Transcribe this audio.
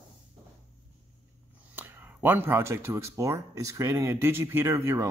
One project to explore is creating a Digipeater of your